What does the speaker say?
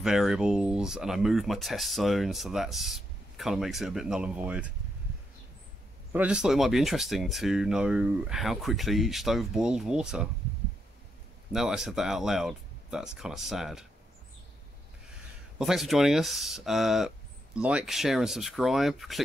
Variables, and I moved my test zone, so that's kind of makes it a bit null and void. But I just thought it might be interesting to know how quickly each stove boiled water. Now that I said that out loud, that's kind of sad. Well, thanks for joining us. Like, share and subscribe. Click